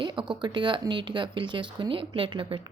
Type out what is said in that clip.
ఒక్కొక్కటిగా నీట్గా ఫిల్ చేసుకుని ప్లేట్లో పెట్టుకోండి.